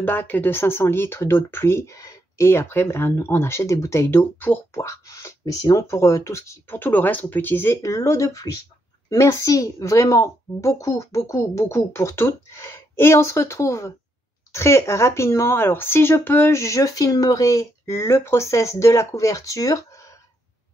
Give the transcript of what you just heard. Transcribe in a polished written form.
Bac de 500 litres d'eau de pluie. Et après, ben, on achète des bouteilles d'eau pour boire. Mais sinon, pour tout le reste, on peut utiliser l'eau de pluie. Merci vraiment beaucoup, beaucoup, beaucoup pour tout. Et on se retrouve très rapidement. Alors, si je peux, je filmerai le process de la couverture.